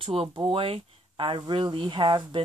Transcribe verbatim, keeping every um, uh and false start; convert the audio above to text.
To a boy, I really have been.